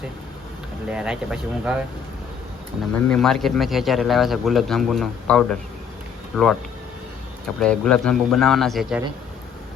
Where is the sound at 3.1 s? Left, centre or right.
Centre.